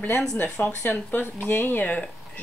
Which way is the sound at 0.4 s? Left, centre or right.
Left.